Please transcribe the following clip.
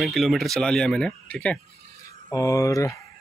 Kilometre चला लिया मैंने, ठीक है। और।